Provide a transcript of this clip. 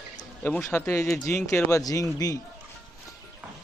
এবং সাথে এই যে জিঙ্কের বা জিঙ্ক বি।